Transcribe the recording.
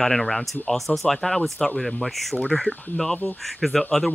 Gotten around to also. So I thought I would start with a much shorter novel because the other